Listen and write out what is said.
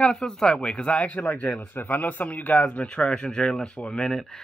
Kind of feels the type way because I actually like Jaylon Smith. I know some of you guys have been trashing Jaylon for a minute.